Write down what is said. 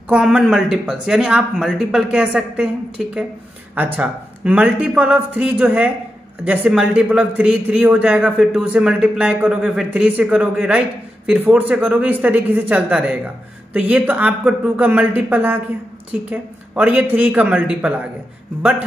Common multiples, यानी आप multiple कह सकते हैं, ठीक है। अच्छा, मल्टीपल ऑफ 3 जो है, जैसे मल्टीपल ऑफ 3 3 हो जाएगा, फिर 2 से मल्टीप्लाई करोगे, फिर 3 से करोगे, राइट, फिर 4 से करोगे, इस तरीके से चलता रहेगा। तो ये तो आपको 2 का मल्टीपल आ गया, ठीक है, और ये 3 का मल्टीपल आ गया। बट